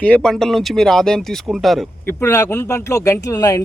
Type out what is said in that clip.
ఏ పంటల నుంచి మీరు ఆదాయం తీసుకుంటారు? ఇప్పుడు నాకున్న పంటలో గంటలు ఉన్నాయండి.